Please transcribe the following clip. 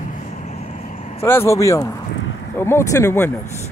So that's what we own. So more tinted windows.